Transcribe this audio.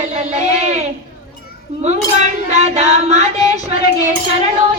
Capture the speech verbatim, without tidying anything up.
ಮುಂಗೊಂಡದ ಮಾದೇಶ್ವರಗೆ ಶರಣು.